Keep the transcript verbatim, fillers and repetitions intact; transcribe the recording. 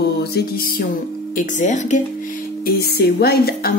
Aux éditions Exergue et c'est Wild.